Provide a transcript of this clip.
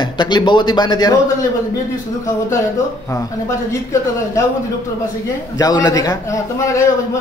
તકલીફ બહુ હતી બાને ત્યારે? બહુ તકલીફ હતી, 2 દિવસ દુખાવો વધારે હતો. અને પાછા જીત કરતા હતા, જવું નથી ડોક્ટર પાસે કે જવું નથી. હા, તમારા ગયા પછી.